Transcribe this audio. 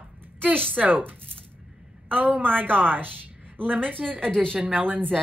Dish soap. Oh my gosh. Limited edition Melon.